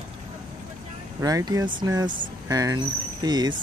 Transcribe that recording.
Righteousness and peace.